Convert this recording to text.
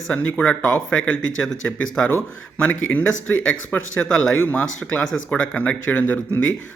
అన్నీ కూడా top faculty చేత చెప్పిస్తారు. మనకి ఇండస్ట్రీ ఎక్స్పర్ట్స్ చేత live master classes కూడా కండక్ట్ చేయడం జరుగుతుంది.